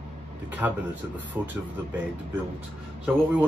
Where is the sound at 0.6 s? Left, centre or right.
Centre.